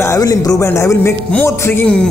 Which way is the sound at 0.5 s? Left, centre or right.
Left.